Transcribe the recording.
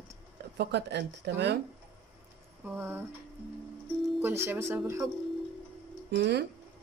فقط أنت، تمام. وكل شيء بسبب الحب. امم.